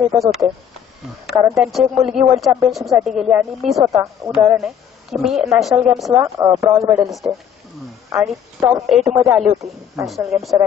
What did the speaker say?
इथंच होते, कारण त्यांची एक मुलगी वर्ल्ड चॅम्पियनशिपसाठी गेली आणि मी स्वतः उदाहरण आहे की मी नॅशनल गेम्सला ब्रॉन्झ मेडलिस्ट आहे आणि टॉप 8 मध्ये आली होती नॅशनल गेम्सच्या.